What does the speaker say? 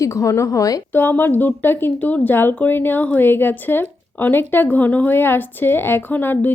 ঘন হয়। তো আমার দুধটা কিন্তু জাল করে নেওয়া হয়ে গেছে, অনেকটা ঘন হয়ে আসছে। এখন আর 2